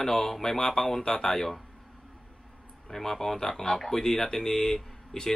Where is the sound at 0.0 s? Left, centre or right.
Centre.